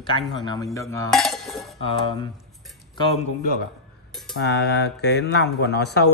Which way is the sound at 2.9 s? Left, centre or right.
Centre.